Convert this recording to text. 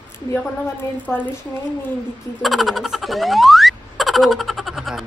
Hindi ako naka-nail polish ngayon eh. Hindi kita nails ko. Go!